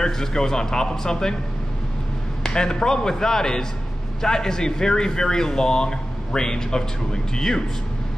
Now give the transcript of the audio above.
Because this goes on top of something. And the problem with that is, that is a very, very long range of tooling to use.